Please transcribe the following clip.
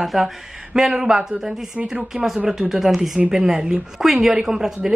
Mi hanno rubato tantissimi trucchi, ma soprattutto tantissimi pennelli. Quindi ho ricomprato delle